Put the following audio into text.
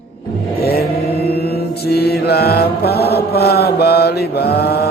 En sila papa baliba.